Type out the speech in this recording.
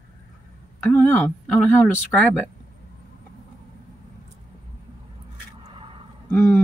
I don't know. I don't know how to describe it.